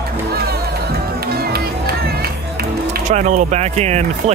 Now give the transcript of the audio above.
Trying a little backhand flick.